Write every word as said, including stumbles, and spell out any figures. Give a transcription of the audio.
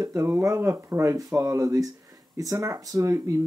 At the lower profile of this, it's an absolutely